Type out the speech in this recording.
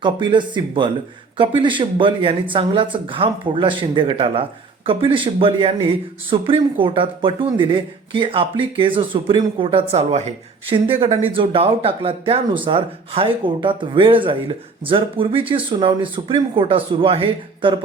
कपिल सिब्बल. कपिल सिब्बल यांनी चांगलाच घाम फोडला शिंदे गटाला. कपिल सिब्बल यांनी सुप्रीम कोर्टात पटवून दिले की आपली केस सुप्रीम कोर्टात चालू आहे. शिंदे गटाने जो डाव टाकला त्यानुसार हायकोर्टात वेळ जाईल. जर पूर्वीची सुनावणी सुप्रीम कोर्टात सुरू आहे तर.